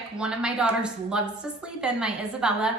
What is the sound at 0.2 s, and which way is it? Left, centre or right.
A woman's voice, centre.